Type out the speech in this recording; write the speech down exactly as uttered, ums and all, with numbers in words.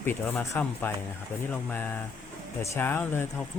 ปิดเรามาค่ำไปนะครับตอนนี้เรามาแต่เช้าเลยเรา